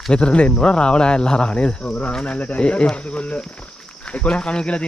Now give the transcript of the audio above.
මෙතනට එන්න ඕන රාවණ ඇල්ල හරහා නේද? ඔව්, රාවණ ඇල්ලට ඇවිල්ලා කරදගොල්ල 11 කනුව කියලා.